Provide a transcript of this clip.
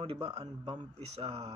Di ba, an bomb is a